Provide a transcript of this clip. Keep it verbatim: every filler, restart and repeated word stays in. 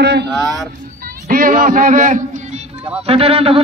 ᱟᱨ। ᱰᱤᱮᱢᱳ ᱥᱟᱦᱮᱵ ᱥᱮᱴᱮᱨᱮᱱ ᱛᱟᱵᱚᱱ।